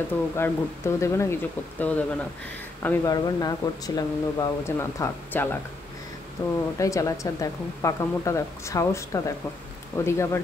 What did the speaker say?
তো আর ঘুরতেও দেবে না, কিছু করতেও দেবে না। আমি বারবার না করছিলাম, কিন্তু বাবা বলছে না থাক, চালাক। তো ওটাই চালাচ্ছে। আর দেখো পাকামোটা দেখো, সাহসটা দেখো। ওদিকে আবার।